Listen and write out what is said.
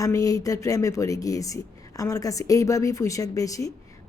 আমি এইটার প্রেমে পড়ে গিয়েছি। আমার কাছে এইভাবেই পুঁইশাক বেশি।